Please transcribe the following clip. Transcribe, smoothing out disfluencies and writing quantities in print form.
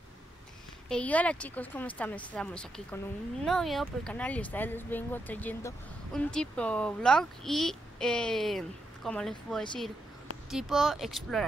Y hola chicos, ¿cómo están? Estamos aquí con un nuevo video por el canal y esta vez les vengo trayendo un tipo vlog y, como les puedo decir, tipo exploración.